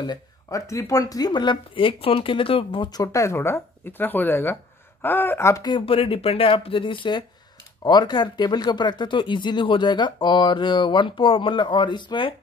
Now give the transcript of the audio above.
और 3.3 मतलब एक फ़ोन के लिए तो बहुत छोटा है, थोड़ा इतना हो जाएगा। हाँ, आपके ऊपर ही डिपेंड है, आप यदि इसे और खैर टेबल के ऊपर रखते हैं तो इजीली हो जाएगा। और 1 मतलब और इसमें।